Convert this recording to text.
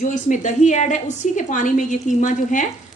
जो इसमें दही ऐड है उसी के पानी में ये कीमा जो है।